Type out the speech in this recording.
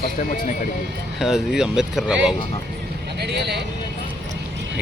First time వచ్చిన ఇక్కడికి. అది అంబేద్కర్ రా బాబు.